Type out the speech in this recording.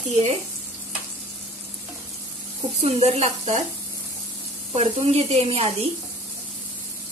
खूप सुंदर लागतात. परतून घेते मी आधी.